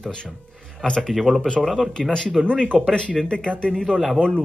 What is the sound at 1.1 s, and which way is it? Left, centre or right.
Speech, centre.